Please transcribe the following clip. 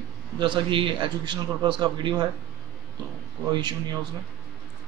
जैसा कि educational purpose का वीडियो है तो कोई इशू नहीं है उसमें।